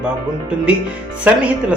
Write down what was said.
బాగుంటుంది. సన్నిహితుల